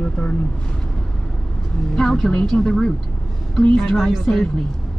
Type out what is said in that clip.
U-turn. Calculating the route. Please drive safely.